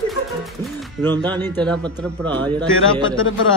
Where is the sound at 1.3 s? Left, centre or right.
Centre.